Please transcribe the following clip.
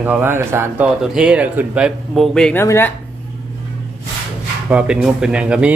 เข้ามาก็สานต่อตัวเทแล้วขึ้นไปโบกเบรกนะไม่ละ พอเป็นงบเป็นหยังก็มี